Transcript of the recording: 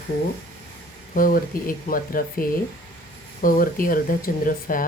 फू, फवरती एक मात्रा फे, पवरती अर्धा चंद्र फॅ.